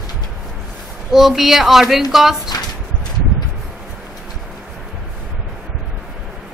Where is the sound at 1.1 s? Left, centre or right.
Centre.